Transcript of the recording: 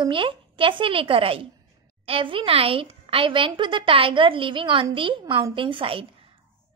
तुम ये कैसे लेकर आई? Every night I went to the tiger living on the mountain side.